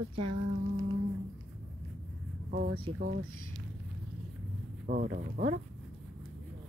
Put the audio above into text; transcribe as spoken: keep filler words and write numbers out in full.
ちゃん。ごしごし。ゴロゴロ。